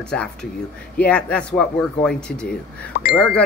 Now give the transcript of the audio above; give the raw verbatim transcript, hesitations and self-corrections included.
After you. Yeah, that's what we're going to do. We're going.